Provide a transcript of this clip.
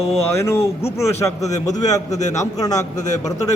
ಏನು ಗೃಹಪ್ರವೇಶ ಆಗ್ತದೆ, ಮದುವೆ ಆಗ್ತದೆ, ನಾಮಕರಣ ಆಗ್ತದೆ, ಬರ್ತಡೇ.